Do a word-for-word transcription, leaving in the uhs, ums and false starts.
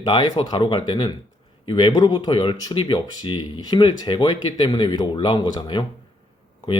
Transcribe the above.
나에서 다로 갈 때는 이 외부로부터 열 출입이 없이 힘을 제거했기 때문에 위로 올라온 거잖아요. 그럼.